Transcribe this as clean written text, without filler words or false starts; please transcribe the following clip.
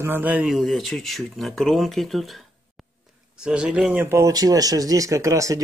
Надавил я чуть-чуть на кромки тут. К сожалению, получилось, что здесь как раз идет.